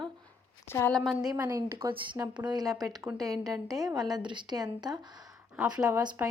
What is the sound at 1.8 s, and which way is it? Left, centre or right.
A woman's voice, right.